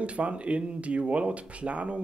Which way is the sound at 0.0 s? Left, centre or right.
Right.